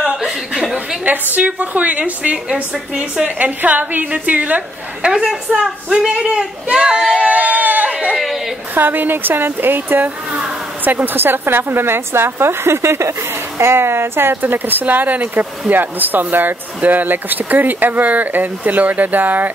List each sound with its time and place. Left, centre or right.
1.0 s speech: right
2.5 s speech: centre
3.3 s speech: right
5.2 s speech: centre
7.2 s a sound: right
8.7 s a woman's voice: right